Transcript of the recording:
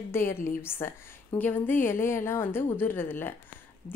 Their leaves. இங்கே வந்து இலையெல்லாம் வந்து உதிர்றதில்ல.